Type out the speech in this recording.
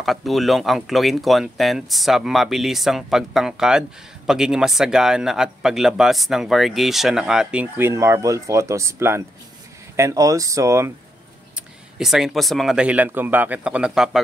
Nakakatulong ang chlorine content sa mabilisang pagtangkad, pagiging masagana at paglabas ng variegation ng ating Queen Marble Pothos plant. And also, isa rin po sa mga dahilan kung bakit ako.